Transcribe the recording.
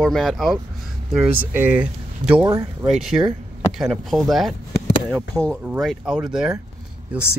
Floor mat out. There's a door right here. Kind of pull that and it'll pull right out of there. You'll see.